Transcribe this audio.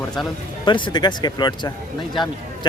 चालेल. परिस्थिती कशी काय प्लॉटच्या? नाही, जाम आहे.